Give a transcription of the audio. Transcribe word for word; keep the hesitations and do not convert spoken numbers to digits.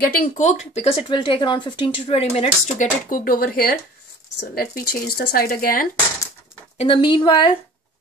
Getting cooked, because it will take around fifteen to twenty minutes to get it cooked over here. So let me change the side again. In the meanwhile,